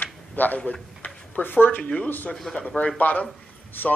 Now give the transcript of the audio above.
that I would prefer to use. So if you look at the very bottom,